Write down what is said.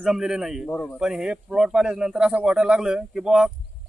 जमलेले नाहीये. पण हे प्लॉट पाहिल्यानंतर असं वाटायला लागलं की बुवा.